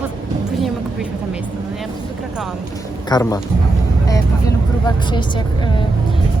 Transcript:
Później my kupiliśmy to miejsce, no nie? Wykrakałam. Karma. Po wielu próbach przejścia.